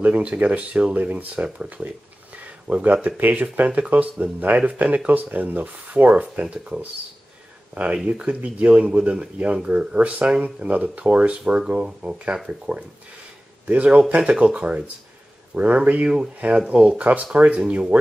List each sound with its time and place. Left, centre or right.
0.1 s speech: right
2.3 s a sound: right
3.2 s speech: right
8.0 s speech: centre
8.3 s speech: right